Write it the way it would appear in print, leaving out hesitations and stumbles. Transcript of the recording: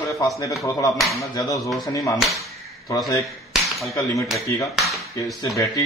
थोड़े फासले पे थोड़ा थोड़ा आपने मारना, ज्यादा जोर से नहीं मारना, थोड़ा सा एक हल्का लिमिट रखिएगा कि इससे बैटरी।